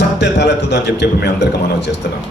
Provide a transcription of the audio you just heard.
తలెత్తదు అని చెప్పి మీ అందరికీ మనం చేస్తున్నాం.